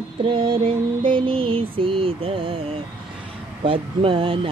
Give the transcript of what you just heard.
ಪಾತ್ರರೆಂದೆನಿಸಿದ.